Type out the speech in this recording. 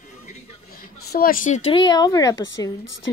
So watch the 3 other episodes to